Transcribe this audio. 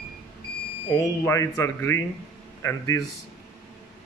All lights are green and this.